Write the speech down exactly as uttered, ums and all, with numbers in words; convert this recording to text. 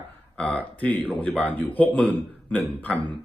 อ่าที่โรงพยาบาลอยู่ หกหมื่นหนึ่งพัน